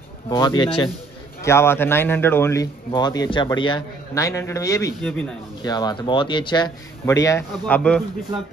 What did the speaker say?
बहुत ही अच्छे, क्या बात है, 900 ओनली, बहुत ही अच्छा, बढ़िया है। 900 में ये भी 900। क्या बात है, बहुत ही अच्छा है, बढ़िया है। अब।